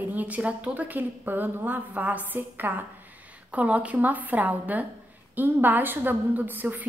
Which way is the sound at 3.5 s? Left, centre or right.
Right.